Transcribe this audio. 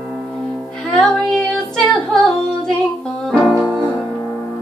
How are you still holding on?